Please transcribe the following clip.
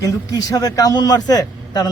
কিন্তু কি হিসাবে কামড় মারছে তার।